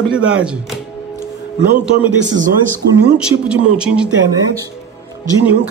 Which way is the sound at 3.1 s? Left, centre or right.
Centre.